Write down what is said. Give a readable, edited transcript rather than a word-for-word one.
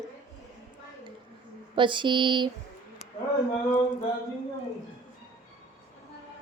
પછી.